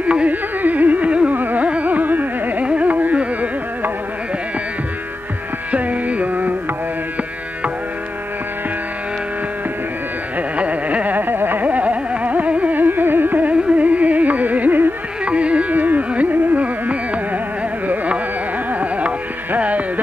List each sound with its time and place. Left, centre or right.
0.0 s carnatic music: right
1.3 s carnatic music: right
5.7 s music: right
10.6 s carnatic music: right
15.2 s carnatic music: right
17.8 s classical music: right
18.7 s music: right